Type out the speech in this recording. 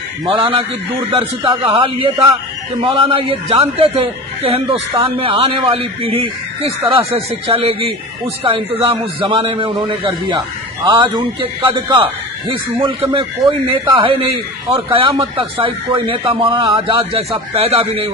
मौलाना की दूरदर्शिता का हाल ये था कि मौलाना ये जानते थे कि हिंदुस्तान में आने वाली पीढ़ी किस तरह से शिक्षा लेगी, उसका इंतजाम उस जमाने में उन्होंने कर दिया। आज उनके कद का इस मुल्क में कोई नेता है नहीं और कयामत तक शायद कोई नेता मौलाना आजाद जैसा पैदा भी नहीं।